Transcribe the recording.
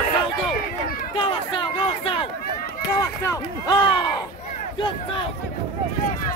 Sao, go! Go, go, go, go! Oh! Go, go!